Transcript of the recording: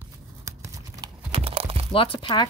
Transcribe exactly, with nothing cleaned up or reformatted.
Lots of pack.